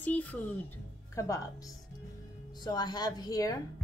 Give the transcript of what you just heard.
Seafood kebabs. So I have here